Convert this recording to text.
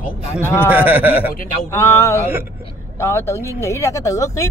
Ổn lại. Ngồi trên đầu. Rồi tự nhiên nghĩ ra cái từ ức hiếp.